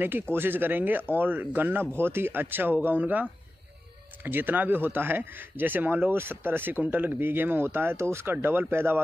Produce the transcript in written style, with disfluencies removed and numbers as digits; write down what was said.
की कोशिश करेंगे और गन्ना बहुत ही अच्छा होगा उनका। जितना भी होता है, जैसे मान लो 70-80 कुंटल बीघे में होता है तो उसका डबल पैदावार।